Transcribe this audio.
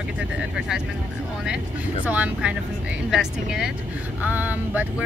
Targeted advertisement on it, so I'm kind of investing in it. But we're